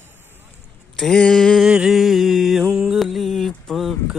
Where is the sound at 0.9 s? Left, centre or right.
Centre.